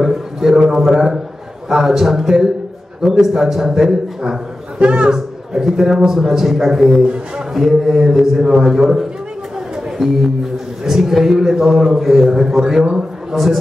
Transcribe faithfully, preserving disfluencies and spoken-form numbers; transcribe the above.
Quiero nombrar a Chantel. ¿Dónde está Chantel? Ah, bueno, pues aquí tenemos una chica que viene desde Nueva York y es increíble todo lo que recorrió. No sé.